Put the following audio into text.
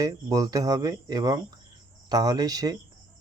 বলতে হবে এবং তাহলেই সে।